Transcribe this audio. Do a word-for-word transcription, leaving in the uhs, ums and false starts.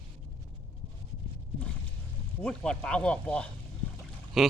อุ้ยหอดปลาหอกบ่